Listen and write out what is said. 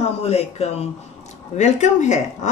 अस्सलामुअलैकुम, welcome है।